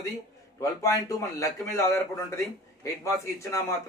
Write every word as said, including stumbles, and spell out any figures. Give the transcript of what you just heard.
Twelve point two మన luck మీద ఆధారపడి ఉంటుంది. ఎయిట్ మార్క్స్ ఇచ్చినా మాత్రం.